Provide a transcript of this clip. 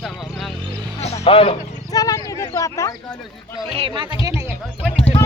Hello. चला, निघतो आता. माझा घे ना एक.